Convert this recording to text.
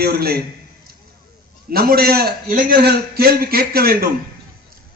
அவர்களே, நம்முடைய இளைஞர்கள் கேள்வி கேட்க வேண்டும்.